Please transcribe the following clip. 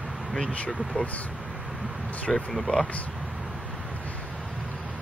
I'm eating Sugar Puffs straight from the box.